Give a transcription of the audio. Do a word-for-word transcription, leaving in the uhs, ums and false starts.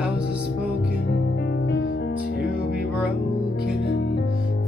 Vows are spoken to be broken.